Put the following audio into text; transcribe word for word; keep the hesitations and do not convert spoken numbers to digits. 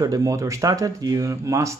The motor started, you must